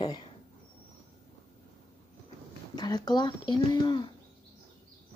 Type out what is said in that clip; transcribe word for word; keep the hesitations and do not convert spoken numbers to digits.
Okay. Got a Glock in my arm.